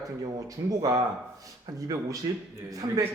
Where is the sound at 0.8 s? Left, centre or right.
Right.